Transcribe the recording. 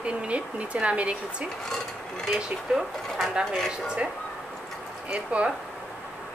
3 minute নিচে নামিয়ে রেখেছি, বেশ একটু ঠান্ডা হয়ে এসেছে। এরপর